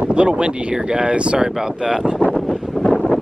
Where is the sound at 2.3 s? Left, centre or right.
Centre.